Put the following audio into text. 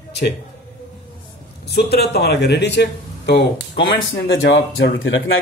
છે. સૂત્ર તમારા રેડી છે, તો કોમેન્ટ્સની અંદર જવાબ જરૂરથી લખી.